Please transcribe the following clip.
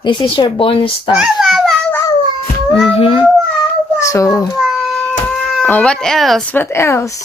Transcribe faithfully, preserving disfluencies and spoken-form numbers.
This is your bonus stuff. Mm-hmm. So, oh, what else? What else?